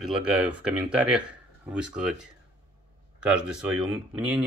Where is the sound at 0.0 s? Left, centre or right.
Centre.